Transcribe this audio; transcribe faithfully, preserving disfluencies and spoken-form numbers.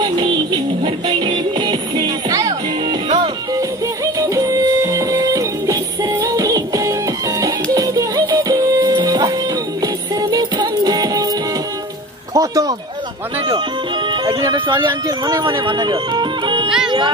खতম। भन्दै দিও, একদিন একটা ছোৱালী আনিছিল, মনে মনে भन्दै দিও।